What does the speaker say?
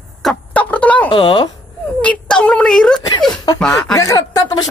Crop top ra to lang. Oo. Kita mo naman ang irok. Maan. Ga-crop top tapos.